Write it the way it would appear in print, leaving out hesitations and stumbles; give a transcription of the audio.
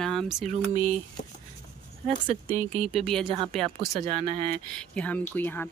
आराम से रूम में रख सकते हैं कहीं पे भी, या जहाँ पे आपको सजाना है कि हमको यहाँ।